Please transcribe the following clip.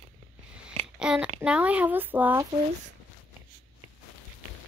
And now I have a sloth.